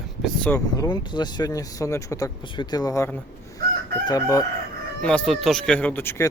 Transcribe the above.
Підсох ґрунт за сьогодні, сонечко так посвітило гарно. То треба. У нас тут трошки грудочки.